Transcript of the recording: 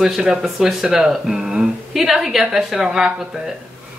Switch it up and switch it up. Mm-hmm. He know he got that shit on lock with that.